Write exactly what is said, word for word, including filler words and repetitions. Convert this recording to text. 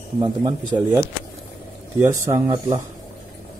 Teman-teman bisa lihat dia sangatlah.